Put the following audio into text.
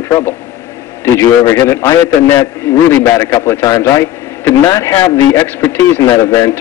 Trouble. Did you ever hit it? I hit the net really bad a couple of times. I did not have the expertise in that event.